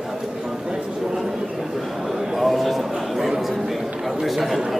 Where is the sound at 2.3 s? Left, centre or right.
Centre.